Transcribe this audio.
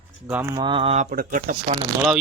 ગામમાં આપણે કટપ્પાને મળાવીએ.